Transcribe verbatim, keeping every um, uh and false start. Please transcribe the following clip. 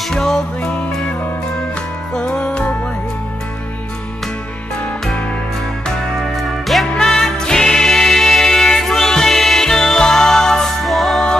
Show them the way. If my tears will lead a lost one.